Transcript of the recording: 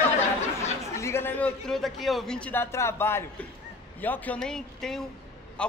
Se liga, né, meu truta, que eu vim te dar trabalho. E ó que eu nem tenho.